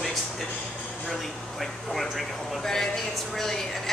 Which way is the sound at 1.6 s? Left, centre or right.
Centre.